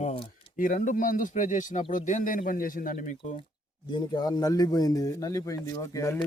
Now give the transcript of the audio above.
ఈ రెండు మందు స్ప్రే చేసినప్పుడు దేని దేని పని చేసిందండి మీకు? దీనికి నల్లి పోయింది. నల్లిపోయింది, ఓకే. నల్లి.